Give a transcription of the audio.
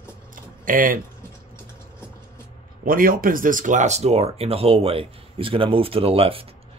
And when he opens this glass door in the hallway, he's going to move to the left.